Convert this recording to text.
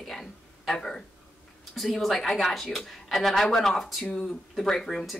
Again, ever. So he was like, I got you. And then I went off to the break room to